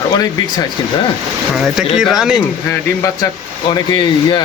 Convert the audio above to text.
অনেক big size কিন্তু। হ্যাঁ, এটা কি রানিং? হ্যাঁ, ডিম বাচ্চা অনেকে।